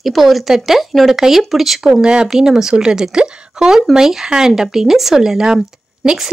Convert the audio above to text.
இப்போ ஒருத்தட்ட என்னோட கையை பிடிச்சிக்கோங்க அப்படின்னு நம்ம சொல்கிறதுக்கு hold my hand அப்படின்னு சொல்லலாம். நெக்ஸ்ட்.